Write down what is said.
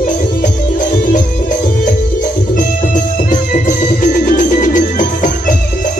(no speech)